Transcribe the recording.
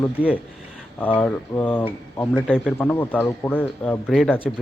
দিয়ে আর অমলেট টাইপের বানাবো, তার উপরে ব্রেড আছে।